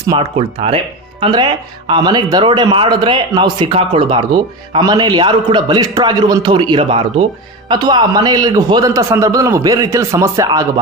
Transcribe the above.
ಮಾಡ್ಕೊಳ್ತಾರೆ. ಅಂದರೆ ಆ ಮನೆಗೆ ದರೋಡೆ ಮಾಡಿದ್ರೆ ನಾವು ಸಿಕ್ಕಾಕೊಳ್ಬಾರ್ದು, ಆ ಮನೆಯಲ್ಲಿ ಯಾರು ಕೂಡ ಬಲಿಷ್ಠರಾಗಿರುವಂಥವ್ರು ಇರಬಾರದು, ಅಥವಾ ಆ ಮನೆಯಲ್ಲಿ ಹೋದಂಥ ಸಂದರ್ಭದಲ್ಲಿ ನಮಗೆ ಬೇರೆ ರೀತಿಯಲ್ಲಿ ಸಮಸ್ಯೆ ಆಗಬಾರದು.